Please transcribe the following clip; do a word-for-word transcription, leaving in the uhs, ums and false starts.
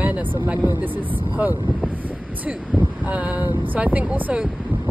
Awareness of like, no, this is home too. Um, so I think also.